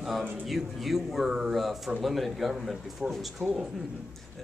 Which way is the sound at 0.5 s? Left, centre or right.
Centre.